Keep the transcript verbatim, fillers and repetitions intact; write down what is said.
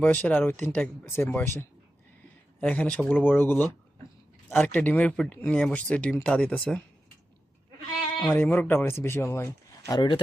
বয়সের, আর ওই তিনটা সেম বয়সের। এখানে সবগুলো বড়গুলো। আরেকটা ডিমের উপর নিয়ে বসছে, ডিম তা দিতেছে। আমার এই মোরগটা আমার কাছে বেশি ভালো লাগে। আর ওইটা।